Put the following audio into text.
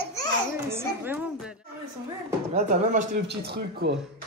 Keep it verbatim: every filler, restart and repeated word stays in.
Ah ouais, elles sont vraiment belles. Elles sont belles. Là, t'as même acheté le petit truc, quoi.